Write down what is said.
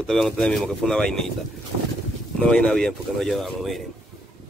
Ustedes vean ustedes mismos que fue una vainita. Una vaina bien porque nos llevamos, miren.